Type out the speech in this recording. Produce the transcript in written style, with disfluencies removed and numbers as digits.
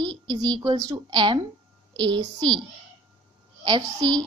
is equals to MAC. FC.